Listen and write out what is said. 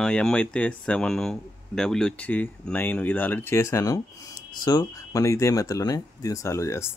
ఎం అయితే 7, డబ్ల్యూ వచ్చి 9. ఇది ఆల్రెడీ చేశాను. సో మనం ఇదే మెథడ్లోనే దీన్ని సాల్వ్ చేస్తాం.